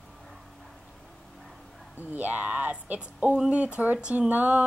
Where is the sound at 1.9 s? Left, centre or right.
Right.